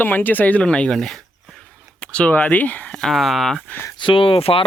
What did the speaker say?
మంచి సైజులు ఉన్నాయి ఇవ్వండి. సో అది సో ఫార్మ్.